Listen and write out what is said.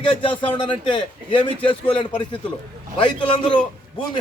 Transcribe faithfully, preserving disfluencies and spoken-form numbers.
చేస్తా ఉన్నానంటే ఏమీ చేసుకోలేని పరిస్థితులు. రైతులందరూ భూమి.